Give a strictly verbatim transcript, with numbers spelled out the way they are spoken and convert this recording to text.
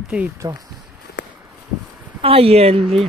Tito Aielli.